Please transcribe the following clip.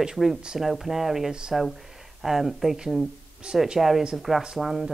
Routes and open areas, so they can search areas of grassland.